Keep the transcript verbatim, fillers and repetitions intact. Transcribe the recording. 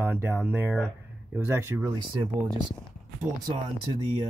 On down there. It was actually really simple. It just bolts on to the uh,